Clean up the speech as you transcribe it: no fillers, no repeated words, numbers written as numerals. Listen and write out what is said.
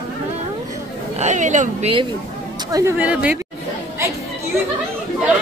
आई मेरा बेबी, मेरा baby. Excuse me.